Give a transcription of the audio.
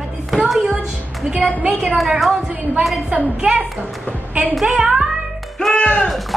But it's so huge, we cannot make it on our own, so we invited some guests. And they are...